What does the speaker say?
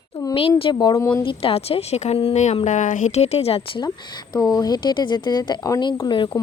তো মেন যে বড় মন্দিরটা আছে সেখানে আমরা হেঁটে হেঁটে যাচ্ছিলাম। তো হেঁটে হেঁটে যেতে যেতে অনেকগুলো এরকম।